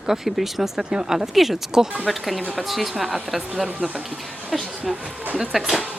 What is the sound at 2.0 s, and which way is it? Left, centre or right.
A woman's voice, centre.